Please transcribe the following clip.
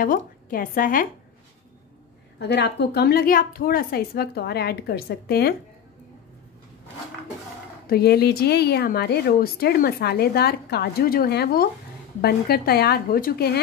वो कैसा है। अगर आपको कम लगे आप थोड़ा सा इस वक्त और ऐड कर सकते हैं। तो ये लीजिए, ये हमारे रोस्टेड मसालेदार काजू जो हैं वो बनकर तैयार हो चुके हैं।